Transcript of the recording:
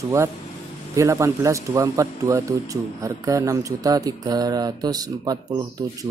Watt B182427, harga 6.347.000.